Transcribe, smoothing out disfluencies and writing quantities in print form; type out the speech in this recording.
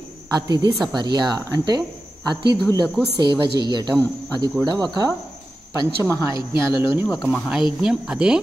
అతిథి సపర్య అంటే అతిథులకు సేవ చెయ్యటం, అది కూడా ఒక పంచమహాయజ్ఞాలలోని ఒక మహాయజ్ఞం. అదే.